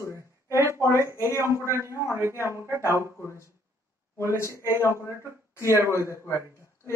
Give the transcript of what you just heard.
এরপরে এই অঙ্কটা নিয়ে অনেকে আমাকে ডাউট করেছে, বলেছে এই অঙ্কটা একটু ক্লিয়ার করে দে কোয়ারিটা। তো।